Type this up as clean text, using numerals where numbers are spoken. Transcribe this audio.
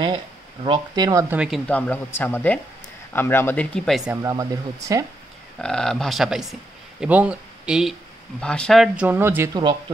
রক্তের মাধ্যমে কিন্তু আমরা হচ্ছে আমাদের কি পাইছি, আমরা আমাদের হচ্ছে ভাষা পাইছি। এবং এই ভাষার জন্য যেহেতু রক্ত